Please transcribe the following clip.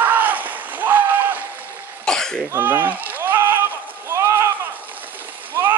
Okay, hold on.